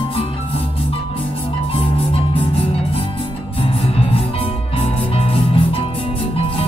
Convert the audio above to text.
(no speech)